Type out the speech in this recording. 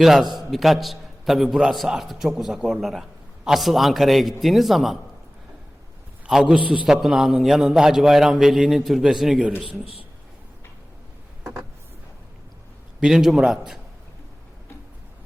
Biraz birkaç, tabi burası artık çok uzak oralara. Asıl Ankara'ya gittiğiniz zaman Augustus Tapınağı'nın yanında Hacı Bayram Veli'nin türbesini görürsünüz. 1. Murat.